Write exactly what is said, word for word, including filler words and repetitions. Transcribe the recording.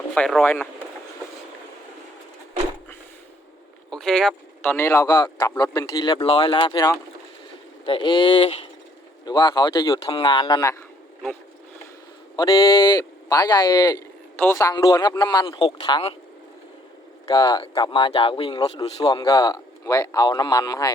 ไฟร้อยนะ โอเคครับ ตอนนี้เราก็กลับรถเป็นที่เรียบร้อยแล้วนะพี่น้อง แต่เอ หรือว่าเขาจะหยุดทำงานแล้วนะนู่น พอดีป๋าใหญ่โทรสั่งด่วนครับน้ำมันหกถัง ก็กลับมาจากวิ่งรถดูดซ่วมก็แวะเอาน้ำมันมาให้